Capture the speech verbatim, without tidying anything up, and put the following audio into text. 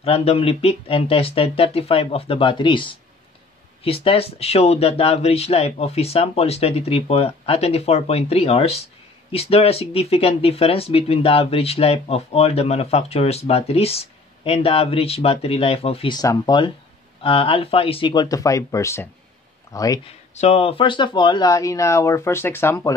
Randomly picked and tested thirty-five of the batteries. His test showed that the average life of his sample is twenty-three point, uh, twenty-four point three hours. Is there a significant difference between the average life of all the manufacturer's batteries and the average battery life of his sample? Uh, alpha is equal to five percent. Okay. So, first of all, uh, in our first example,